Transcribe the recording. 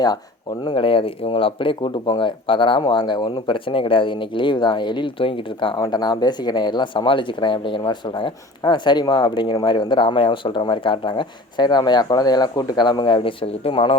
ஒன்றும் கிடையாது, இவங்களை அப்படியே கூட்டு போங்க, பதறாமல் வாங்க, ஒன்றும் பிரச்சனையே கிடையாது, இன்றைக்கி லீவு தான், எழில் தூங்கிட்டு இருக்கான், அவன்கிட்ட நான் பேசிக்கிறேன், எல்லாம் சமாளிச்சுக்கிறேன் அப்படிங்கிற மாதிரி சொல்கிறாங்க. ஆ சரிம்மா அப்படிங்கிற மாதிரி வந்து ராமையாவும் சொல்கிற மாதிரி காட்டுறாங்க. சரி ராமையா, குழந்தையெல்லாம் கூட்டு கிளம்புங்க அப்படின்னு சொல்லிட்டு மனோ.